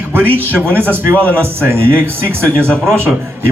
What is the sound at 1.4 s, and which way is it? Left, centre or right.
Speech, right.